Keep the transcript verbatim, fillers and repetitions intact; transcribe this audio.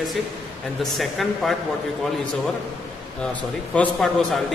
Acid, and the second part what we call is our uh, sorry, first part was aldehyde.